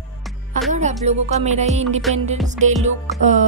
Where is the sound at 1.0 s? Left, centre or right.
Right.